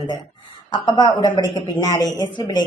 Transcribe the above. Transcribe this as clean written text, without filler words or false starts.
അഖബ ഉടമ്പടിക്ക് പിന്നാലെ യസ്രിബിലെ.